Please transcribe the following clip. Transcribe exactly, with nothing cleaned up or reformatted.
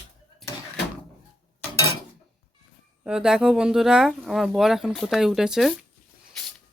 তো দেখো বন্ধুরা, আমার বর এখন কোথায় উঠেছে।